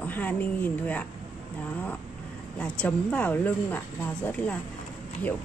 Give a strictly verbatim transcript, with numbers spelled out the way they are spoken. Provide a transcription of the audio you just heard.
Có hai mươi nghìn thôi ạ. Đó là chấm vào lưng ạ, và rất là hiệu.